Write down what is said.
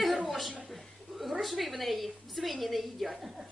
Гроші. Грошви в неї свині не їдять.